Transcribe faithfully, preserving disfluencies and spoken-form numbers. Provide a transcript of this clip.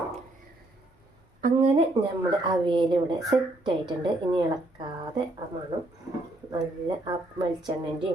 അങ്ങനെ നമ്മുടെ അവിയലിവിടെ സെറ്റായിട്ടുണ്ട്. ഇനി ഇളക്കാതെ ആ മണം നല്ല ആ വെളിച്ചെണ്ണേന്റെയും.